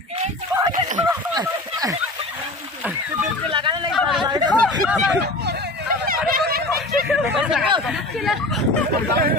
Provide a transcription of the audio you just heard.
डुबकी लगाने लगी।